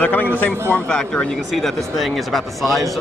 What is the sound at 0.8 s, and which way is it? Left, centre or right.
Speech, centre.